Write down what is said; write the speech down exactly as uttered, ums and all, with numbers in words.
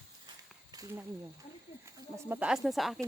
Tingnan nyo. Mas mataas na sa akin.